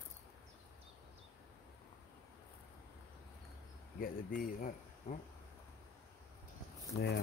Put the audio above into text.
Get the bee, look. Oh. There.